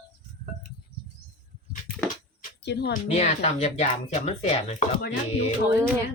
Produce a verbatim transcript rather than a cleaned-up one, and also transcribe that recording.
กินหอน เนี่ยตำหยาบๆมันแซ่บมันแซ่บนะ บ่ยังหิวเขาแฮง